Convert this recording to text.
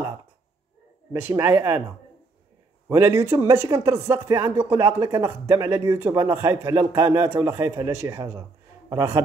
ماشي معايا أنا. وأنا اليوتيوب ماشي كنترزق فيه، عندي يقول عقلك أنا خدام على اليوتيوب، أنا خايف على القناة ولا خايف على شي حاجة. راه.